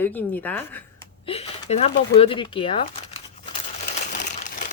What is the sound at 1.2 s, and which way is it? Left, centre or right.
A woman's voice, centre.